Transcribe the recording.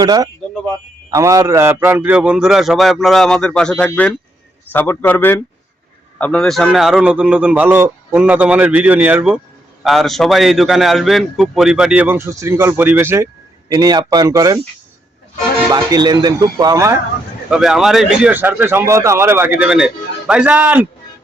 ভিডিওটা। ধন্যবাদ। আমার প্রাণপ্রিয় বন্ধুরা, সবাই আপনারা আমাদের পাশে থাকবেন, সাপোর্ট করবেন। আপনাদের সামনে আরো নতুন নতুন ভালো উন্নত মানের ভিডিও নিয়ে আসবো। আর সবাই এই দোকানে আসবেন, খুব পরিপাটি এবং সুশৃঙ্খল পরিবেশে ইনি আপ্যায়ন করেন। বাকি লেনদেন খুব কম হয়, তবে আমার এই ভিডিওর স্বার্থে সম্ভবত আমারে বাকি দেবেন। ভাইজান।